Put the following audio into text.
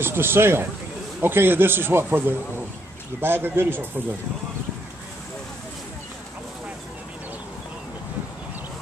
To sell. Okay, this is what for the bag of goodies or for the.